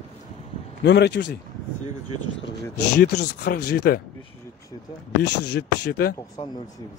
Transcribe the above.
Нөмір айтып жіберсей. 8 747. 747. 577. 577. 90 08.